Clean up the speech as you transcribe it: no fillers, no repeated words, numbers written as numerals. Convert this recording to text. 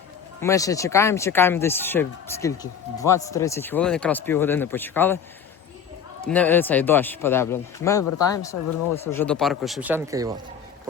Ми ще чекаємо, чекаємо десь ще скільки? 20-30 хвилин, якраз півгодини почекали. Не, цей дощ паде, блін. Ми вертаємося, вернулися вже до парку Шевченка і от.